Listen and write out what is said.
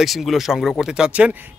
কালেকশনগুলো সংগ্রহ করতে চাচ্ছেন।